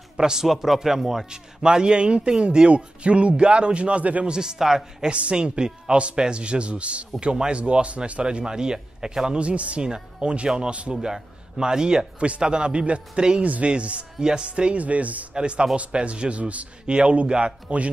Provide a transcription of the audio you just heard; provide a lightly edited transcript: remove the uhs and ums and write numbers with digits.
Para sua própria morte. Maria entendeu que o lugar onde nós devemos estar é sempre aos pés de Jesus. O que eu mais gosto na história de Maria é que ela nos ensina onde é o nosso lugar. Maria foi citada na Bíblia 3 vezes e as 3 vezes ela estava aos pés de Jesus e é o lugar onde